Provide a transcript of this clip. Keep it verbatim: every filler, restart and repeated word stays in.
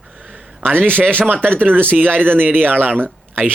അതിനുശേഷം അത്തരത്തിലൊരു സ്വീകാര്യത നേടിയ ആളാണ്.